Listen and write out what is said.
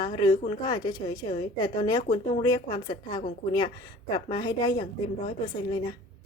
หรือคุณก็อาจจะเฉยๆ แต่ตอนนี้คุณต้องเรียกความศรัทธาของคุณเนี่ยกลับมาให้ได้อย่างเต็ม100%เลยนะ